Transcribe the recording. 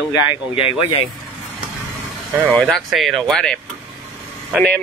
Gai còn dày quá dày. Nội thất xe rồi quá đẹp. Anh em.